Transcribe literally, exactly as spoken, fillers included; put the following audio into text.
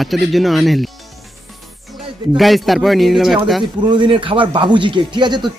বাচ্চাদের জন্য unhealthy. Guys, তারপরে নিয়ে নিলাম একটা আমাদের সেই পুরোনো দিনের খাবার বাবুজি কেক, ঠিক আছে? তো।